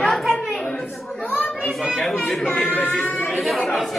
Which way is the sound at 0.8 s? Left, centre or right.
Left.